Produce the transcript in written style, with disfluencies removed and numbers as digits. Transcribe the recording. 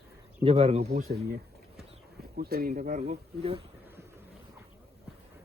இங்கே பாருங்க பூசணியை, பூசணி இந்த பாருங்க இங்கே.